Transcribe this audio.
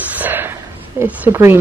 It's a green.